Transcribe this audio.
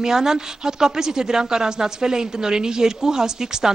Միանան, հատկապես եթե դրանք առանձնացվել էին տնօրենի երկու հաստիք։